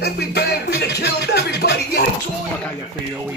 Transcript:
If we bang, we'd have killed everybody in it. Fuck how you feel.